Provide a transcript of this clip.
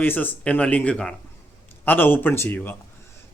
Services എന്ന link കാണാം. അത് ഓപ്പൺ ചെയ്യുക.